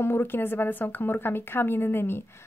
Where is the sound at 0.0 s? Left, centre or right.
Left.